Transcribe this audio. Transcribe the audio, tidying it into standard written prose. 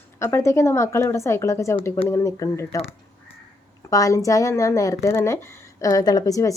അപ്പോഴത്തേക്കും മക്കളിവിടെ സൈക്കിളൊക്കെ ചവിട്ടിക്കൊണ്ട് ഇങ്ങനെ നിൽക്കുന്നുണ്ട് കേട്ടോ. പാലും ചായ ഞാൻ നേരത്തെ തന്നെ തിളപ്പിച്ച്.